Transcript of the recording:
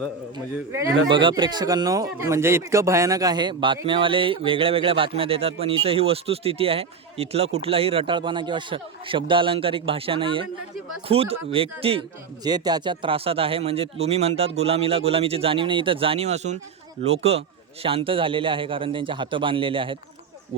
म्हणजे बघा प्रेक्षकांनो, म्हणजे इतकं भयानक आहे. बातम्यावाले वेगळ्या वेगळ्या बातम्या देतात, पण इथं ही वस्तुस्थिती आहे. इथला कुठलाही रटाळपणा किंवा शब्द अलंकारिक भाषा नाही आहे. खुद व्यक्ती जे त्याच्या त्रासात आहे, म्हणजे तुम्ही म्हणतात गुलामीला गुलामीची जाणीव नाही, इथं जाणीव असून लोक शांत झालेले आहे, कारण त्यांचे हातं बांधलेले आहेत.